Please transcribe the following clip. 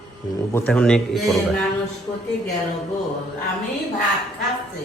উপর থেকে এখন নেক করবে। মানুষ কোথায় গেল গো? আমি ভাত খাচ্ছি।